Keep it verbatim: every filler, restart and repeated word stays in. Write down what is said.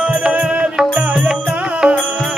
விட்டாயத்தா.